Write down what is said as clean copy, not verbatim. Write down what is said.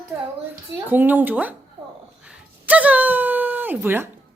공룡 좋아? 어. 짜잔! 이거 뭐야?